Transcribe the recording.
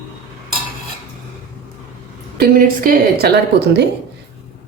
15 మినిట్స్కే చల్లారిపోతుంది.